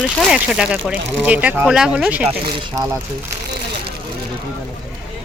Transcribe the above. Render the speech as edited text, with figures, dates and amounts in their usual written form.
সব 100 টাকা করে, যেটা খোলা হলো সেটাই। কাশ্মীরি শাল আছে, দেখিয়ে দেন ওখানে।